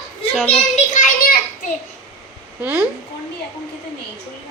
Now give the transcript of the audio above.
চলো। ক্যান্ডি খাইনি আজকে। হুম। গ্লুকন-ডি এখন খেতে নেই, শরীর।